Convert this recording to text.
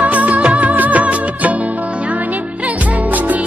ഞാനെത്ര ധന്യയാ.